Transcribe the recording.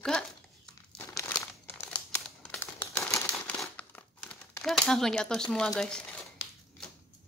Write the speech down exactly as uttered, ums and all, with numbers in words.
Ya, langsung jatuh semua guys.